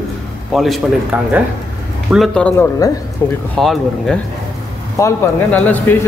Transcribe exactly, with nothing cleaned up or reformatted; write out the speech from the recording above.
Polish பண்ணியிருக்காங்க. உள்ளே திறந்த உடனே உங்களுக்கு ஹால் வருங்க. ஹால் பாருங்கள், நல்ல ஸ்பேஸ்.